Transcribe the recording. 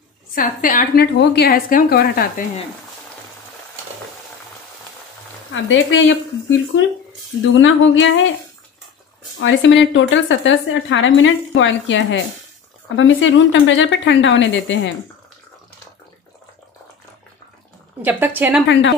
7 से 8 मिनट हो गया है, इसके हम कवर हटाते हैं। आप देख रहे हैं ये बिल्कुल दुगना हो गया है और इसे मैंने टोटल 17 से 18 मिनट बॉईल किया है। अब हम इसे रूम टेम्परेचर पर ठंडा होने देते हैं। जब तक छेना ठंडा।